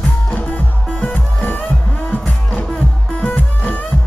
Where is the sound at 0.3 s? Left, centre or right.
Left.